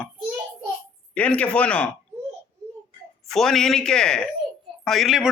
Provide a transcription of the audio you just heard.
ಏನಕ್ಕೆ phone? Phone ಏನಕ್ಕೆ? ಹಾಂ, ಇರಲಿ ಬಿಡು.